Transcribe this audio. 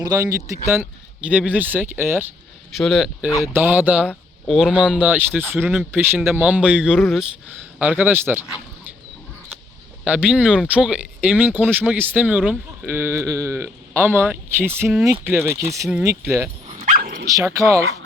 Buradan gittikten gidebilirsek eğer şöyle dağda, ormanda işte sürünün peşinde mambayı görürüz. Arkadaşlar ya bilmiyorum, çok emin konuşmak istemiyorum. Ama kesinlikle ve kesinlikle çakal.